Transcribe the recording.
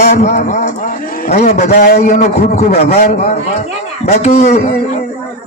અહીંયા બધા એનો ખૂબ ખૂબ આભાર. બાકી.